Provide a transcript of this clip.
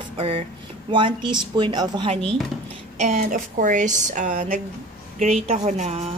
Or 1 teaspoon of honey. And of course, nag-grate ako na.